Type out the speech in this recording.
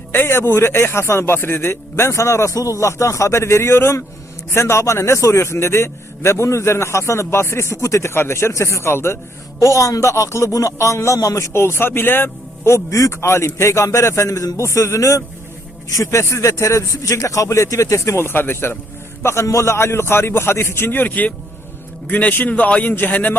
Ey Ebu Hureyre, ey Hasan Basri dedi. Ben sana Resulullah'tan haber veriyorum. Sen daha bana ne soruyorsun dedi. Ve bunun üzerine Hasan-ı Basri sükut etti kardeşlerim. Sessiz kaldı. O anda aklı bunu anlamamış olsa bile o büyük alim Peygamber Efendimizin bu sözünü şüphesiz ve tereddütsüz bir şekilde kabul etti ve teslim oldu kardeşlerim. Bakın Molla Aliül Kari bu hadis için diyor ki güneşin ve ayın cehenneme